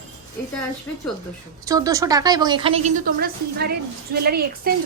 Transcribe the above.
এটা আসবে 1400। 1400 টাকা। এবং এখানে কিন্তু তোমরা সিলভারের জুয়েলারি এক্সচেঞ্জ।